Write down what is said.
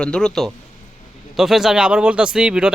দ্রুত। তো ফ্রেন্ডস, আমি আবার বলতেছি, ভিডিওটা।